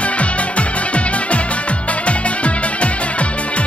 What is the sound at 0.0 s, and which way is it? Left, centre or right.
Music, left.